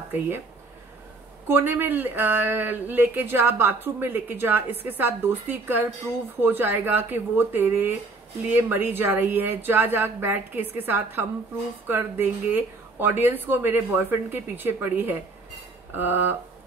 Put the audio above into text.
कही है। कोने में लेके जा, बाथरूम में लेके जा, इसके साथ दोस्ती कर, प्रूव हो जाएगा कि वो तेरे लिए मरी जा रही है। जा जा बैठ के इसके साथ, हम प्रूव कर देंगे ऑडियंस को मेरे बॉयफ्रेंड के पीछे पड़ी है।